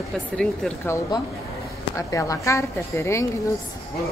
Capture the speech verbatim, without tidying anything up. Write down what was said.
Pasirinkti ir kalba apie La Carte, apie renginius.